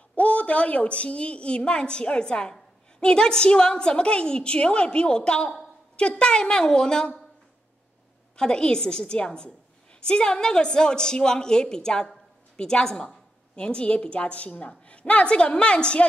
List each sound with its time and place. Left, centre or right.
0.1 s a woman's voice: left
8.4 s a woman's voice: centre